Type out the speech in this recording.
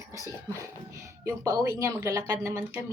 Kasi yung pauwi nga, maglalakad naman kami.